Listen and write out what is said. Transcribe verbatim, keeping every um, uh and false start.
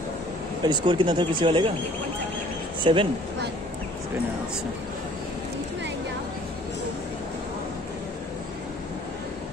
और स्कोर कितना था पीछे वाले का? Seven seven. अच्छा।